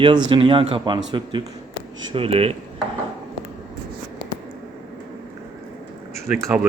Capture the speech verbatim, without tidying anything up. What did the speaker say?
Yazıcının yan kapağını söktük. Şöyle şuradaki kabloyu